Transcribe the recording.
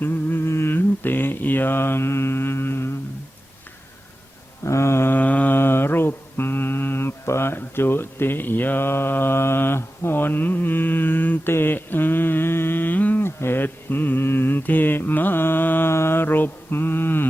ติยัง Aruppacutiyā honti. Heṭṭhimāruppacutiyā